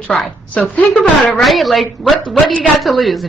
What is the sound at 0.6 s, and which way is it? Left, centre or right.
Speech, left.